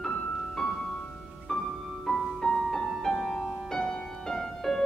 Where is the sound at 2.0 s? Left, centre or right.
Centre.